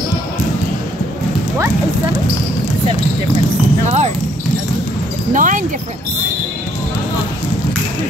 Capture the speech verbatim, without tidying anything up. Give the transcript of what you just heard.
What? Is seven? Seven difference. No. Nine difference.